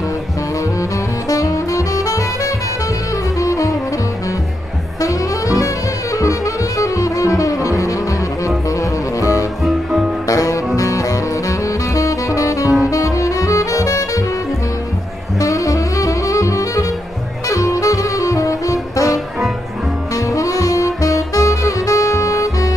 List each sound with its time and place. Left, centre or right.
1.3 s saxophone: left
3.3 s music: left
5.0 s saxophone: left
6.1 s music: left
9.2 s music: left
12.9 s saxophone: left
15.3 s saxophone: left
20.2 s music: left